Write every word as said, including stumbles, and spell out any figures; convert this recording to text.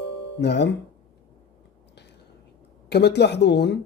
نعم، كما تلاحظون.